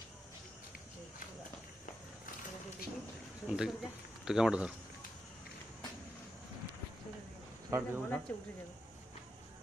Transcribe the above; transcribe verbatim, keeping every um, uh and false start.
তুই ক্যামেরাটা ধর। মনে হচ্ছে উঠে যাবে।